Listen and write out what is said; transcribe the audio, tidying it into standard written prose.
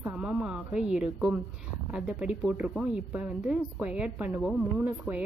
சமமாக இருக்கும். அதைப்படி போட்டிருக்கோம். இப்போ வந்து ஸ்கொயர் பண்ணுவோம். 3 ஸ்கொயர்.